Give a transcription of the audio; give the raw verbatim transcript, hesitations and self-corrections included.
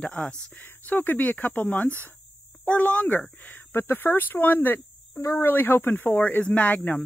To us. So it could be a couple months or longer. But the first one that we're really hoping for is Magnum.